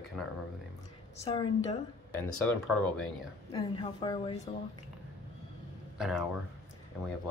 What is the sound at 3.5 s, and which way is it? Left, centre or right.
Speech, centre.